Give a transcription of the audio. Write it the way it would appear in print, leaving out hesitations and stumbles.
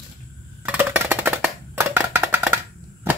(no speech)